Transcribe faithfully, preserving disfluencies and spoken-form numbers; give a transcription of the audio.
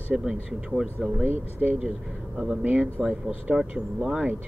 Siblings who towards the late stages of a man's life will start to lie to.